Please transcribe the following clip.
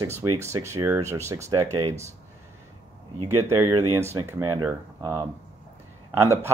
6 weeks, 6 years, or 6 decades. You get there, you're the incident commander. On the